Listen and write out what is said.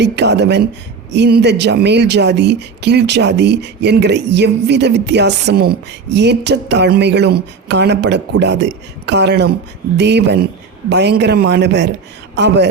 படிக்காதவன், இந்த மேல் ஜாதி கீழ் ஜாதி என்கிற எவ்வித வித்தியாசமும் ஏற்றத்தாழ்மைகளும் காணப்படக்கூடாது. காரணம், தேவன் பயங்கரமானவர். அவர்.